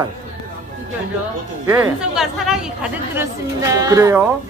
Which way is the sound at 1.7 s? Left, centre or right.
Centre.